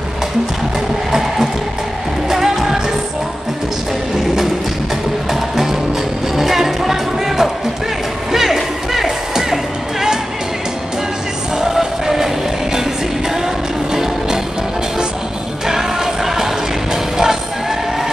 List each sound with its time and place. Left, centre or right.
2.2 s music: centre
5.3 s music: centre
11.5 s music: centre
13.9 s music: centre
15.6 s music: centre